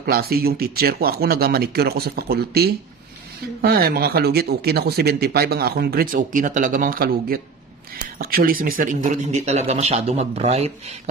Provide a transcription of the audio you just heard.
Klase yung teacher ko. Ako nagamanicure ako sa faculty. Ay, mga kalugit, okay na ko 75 ang akong grades. Okay na talaga, mga kalugit. Actually, si Mr. Ingrid hindi talaga masyado mag-bright.